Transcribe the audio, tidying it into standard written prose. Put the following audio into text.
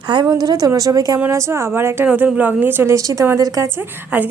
High বন্ধুরা, তোমরা সবাই কেমন আছো? আবার একটা নতুন ব্লগ নিয়ে চলে এসেছি তোমাদের কাছে। আজকে।